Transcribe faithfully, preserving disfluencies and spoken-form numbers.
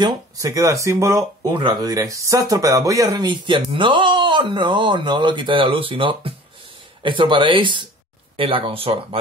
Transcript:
Se queda el símbolo un rato. Diréis, se ha estropeado, voy a reiniciar. No, no, no lo quitáis la luz, si no estropearéis en la consola, ¿vale?